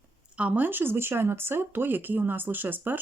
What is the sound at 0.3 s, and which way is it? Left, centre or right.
Speech, right.